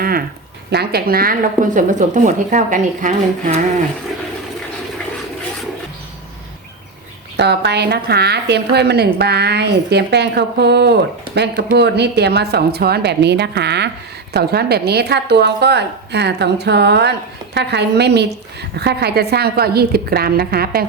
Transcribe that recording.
หลังจากนั้นเราคนส่วนผสมทั้งหมดให้เข้ากันอีกครั้งหนึ่งค่ะ ต่อไปนะคะ เตรียมถ้วยมา1ใบ เตรียมแป้งข้าวโพด แป้งข้าวโพดนี่เตรียมมา2ช้อนแบบนี้นะคะ2ช้อนแบบนี้ถ้าตวงก็2ช้อน ถ้าใครไม่มีถ้าใครจะชั่งก็20 กรัมนะคะ แป้ง